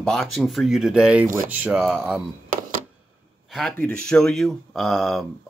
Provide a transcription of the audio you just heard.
Unboxing for you today, which I'm happy to show you.